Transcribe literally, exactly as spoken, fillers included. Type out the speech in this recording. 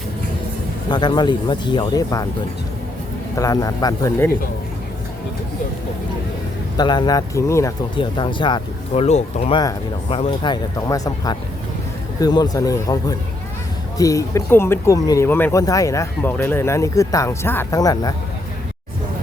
พากันมาหลินมาเที่ยวเด้บ้านเพิ่น ตลาดนัดบ้านเพิ่นเด้นี่ ตลาดนัดที่มีนักท่องเที่ยวต่างชาติทั่วโลกต้องมาพี่น้องมาเมืองไทยก็ต้องมาสัมผัส คือมนต์เสน่ห์ของเพิ่น ที่เป็นกลุ่มเป็นกลุ่มอยู่นี่บ่แม่นคนไทยนะ บอกได้เลยนะ นี่คือต่างชาติทั้งนั้นนะ